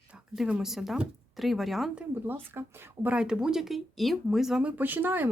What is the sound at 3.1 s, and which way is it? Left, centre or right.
Speech, centre.